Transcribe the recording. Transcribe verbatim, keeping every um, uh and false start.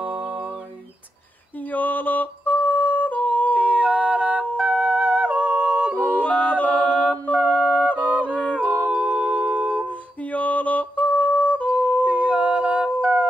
Yala.